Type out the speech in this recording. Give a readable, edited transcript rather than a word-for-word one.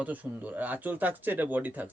কত সুন্দর। আর আঁচল থাকছে, এটা বডি থাকছে।